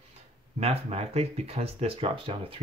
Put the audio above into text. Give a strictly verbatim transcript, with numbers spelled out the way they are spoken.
Mathematically, because this drops down to three.